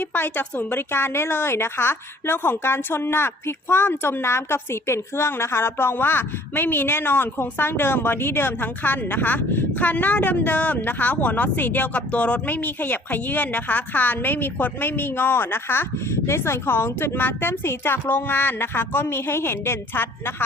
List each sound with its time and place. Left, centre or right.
0.0 s a woman's voice: left